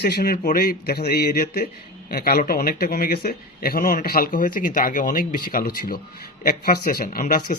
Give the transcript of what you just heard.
সেশনের পরেই দেখা যায় এই এরিয়াতে কালোটা অনেকটা কমে গেছে, এখনও অনেকটা হালকা হয়েছে, কিন্তু আগে অনেক বেশি কালো ছিল। এক ফার্স্ট সেশন আমরা আজকে।